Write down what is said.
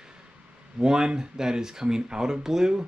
One that is coming out of blue.